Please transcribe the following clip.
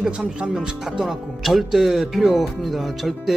333명씩 다 떠났고 절대 필요합니다. 절대.